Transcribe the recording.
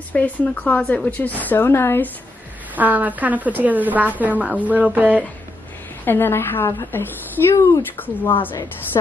Space in the closet, which is so nice. I've kind of put together the bathroom a little bit, and then I have a huge closet.